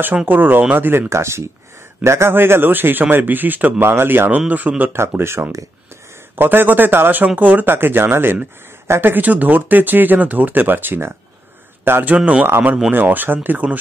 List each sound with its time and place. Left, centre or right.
0.0 s a man's voice: right